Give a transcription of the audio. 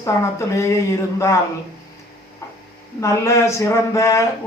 ஸ்தானத்திலேயே இருந்தால் நல்ல சிறந்த